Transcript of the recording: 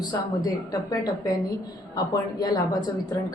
दिवसामध्ये टप्प्याटप्प्याने आपण या लाभाचं वितरण.